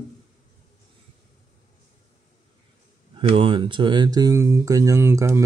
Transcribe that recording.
Ayun. So, ito yung kanyang camera.